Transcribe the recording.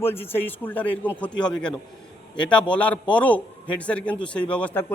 বলছি সেই স্কুলটার এরকম ক্ষতি হবে কেন? এটা বলার পরও হেড স্যার কিন্তু সেই ব্যবস্থা।